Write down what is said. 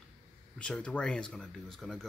Let me show you what the right hand's going to do. It's going to